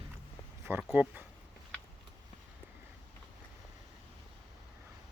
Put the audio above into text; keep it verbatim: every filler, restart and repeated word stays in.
Фаркоп.